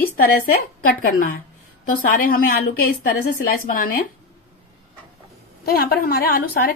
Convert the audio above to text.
इस तरह से कट करना है। तो सारे हमें आलू के इस तरह से स्लाइस बनाने हैं। तो यहाँ पर हमारे आलू सारे